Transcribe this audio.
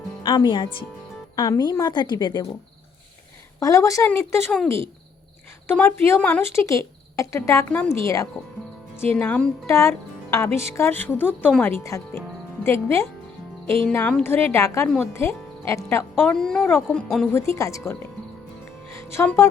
আমি আছি, আমি মাথা টিপে দেব। ভালোবাসার নিত্যসঙ্গী। তোমার প্রিয় মানুষটিকে একটা ডাকনাম দিয়ে রাখো, যে নামটার আবিষ্কার শুধু তোমারই থাকবে। দেখবে এই নাম ধরে ডাকার মধ্যে একটা অন্য রকম অনুভূতি কাজ করবে। সম্পর্ক।